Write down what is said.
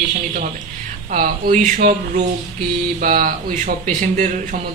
চিকিৎসা নিতে হবে। ওই সব রোগ কি বা ওই সব পেশেন্টদের সম্বন্ধে।